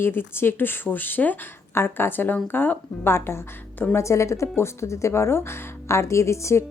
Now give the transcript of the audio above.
দিয়ে দিচ্ছি একটু সর্ষে আর কাঁচা লঙ্কা বাটা, তোমরা চাইলে এটাতে পোস্ত দিতে পারো। আর দিয়ে দিচ্ছি।